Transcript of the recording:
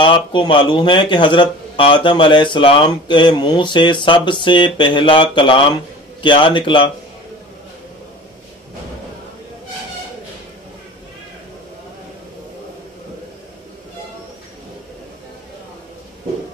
आपको मालूम है कि हज़रत आदम अलैहिस्सलाम के मुंह से सबसे पहला कलाम क्या निकला?